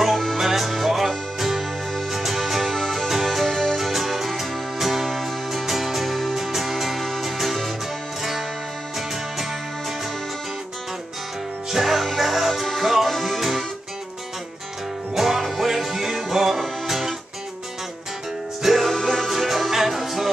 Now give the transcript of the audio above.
Broke my heart. Try not to call you, wonder where you are. Still glimpse your eyes.